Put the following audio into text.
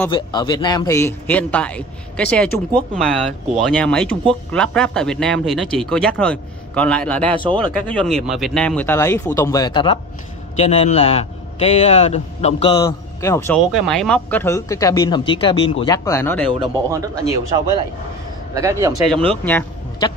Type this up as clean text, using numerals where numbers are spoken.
Ở Việt Nam thì hiện tại cái xe Trung Quốc mà của nhà máy Trung Quốc lắp ráp tại Việt Nam thì nó chỉ có JAC thôi. Còn lại là đa số là các cái doanh nghiệp mà Việt Nam người ta lấy phụ tùng về người ta lắp. Cho nên là cái động cơ, cái hộp số, cái máy móc, cái thứ, cái cabin, thậm chí cabin của JAC là nó đều đồng bộ hơn rất là nhiều so với lại là các cái dòng xe trong nước nha. Chắc.